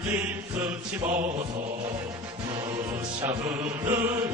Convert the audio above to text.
土暴走武者震。